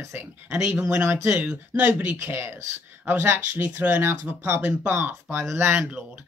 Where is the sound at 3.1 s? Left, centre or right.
Right.